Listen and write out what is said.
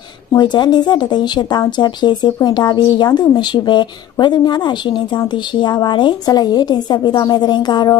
ငွေကျပ်41,800,000ကျပ်ဖြင့်ဈေးဖွင့်ထားပြီးရောင်းသူမရှိဘဲဝယ်သူများသာရှိနေကြောင်းသိရှိရပါတယ်။ဆက်လက်တင်ဆက်ပေးသွားမယ့်သတင်းကတော့